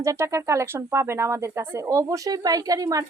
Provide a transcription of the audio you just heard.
টাকার কালেকশন পাবেন আমাদের কাছে। অবশ্যই পাইকারি।